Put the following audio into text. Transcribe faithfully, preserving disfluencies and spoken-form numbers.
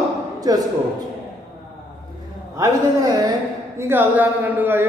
చేసుకోవచ్చు. ఆ విధంగానే ఇంకా ఉదాహరణ రెండుగా.